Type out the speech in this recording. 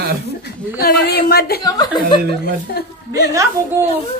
Ngalilimad. Ngalilimad. Binga buku.